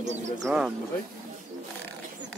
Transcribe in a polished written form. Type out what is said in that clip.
Gana.